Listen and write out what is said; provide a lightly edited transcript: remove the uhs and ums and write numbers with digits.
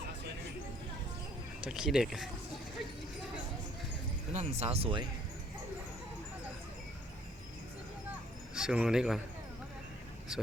จากขี้เด็ก นั่นสาวสวย ซูมตรงนี้ก่อน